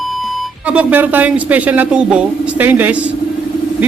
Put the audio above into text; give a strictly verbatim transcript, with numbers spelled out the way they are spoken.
Kabok, meron tayong special na tubo, stainless.